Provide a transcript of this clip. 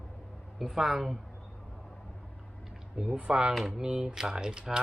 หูฟัง มีหูฟัง มีสายชาร์จ